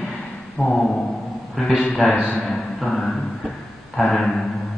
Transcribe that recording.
뭐 불교 신자였으면 또는 다른.